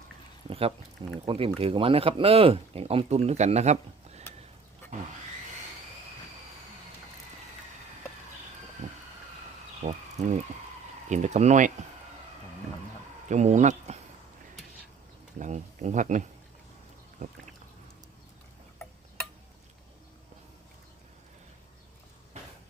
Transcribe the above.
นะครับ คนตี้บ่ถือก็มานะครับเน้อ แก๋งอ่อมตุ่นด้วยกั๋นนะครับ โอ้ นี่กิ๋นไปกำน้อย เจ้าหมูนัก หลังโรงพักนี่ ครับ